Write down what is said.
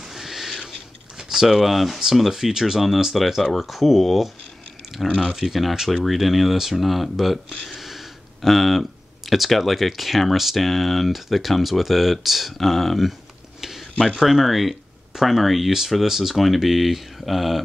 So some of the features on this that I thought were cool, I don't know if you can actually read any of this or not, but it's got like a camera stand that comes with it. My primary use for this is going to be